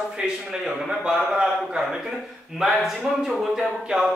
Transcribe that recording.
Fresh में नहीं होगा, मैं बार बार आपको कह रहा हूं। लेकिन मैक्सिमम जो होते हैं वो क्या होते